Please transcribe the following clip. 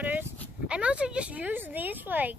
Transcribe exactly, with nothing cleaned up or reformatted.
I mostly just use these for like.